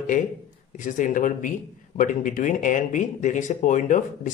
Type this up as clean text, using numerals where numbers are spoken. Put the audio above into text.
A, this is the interval B, but in between A and B there is a point of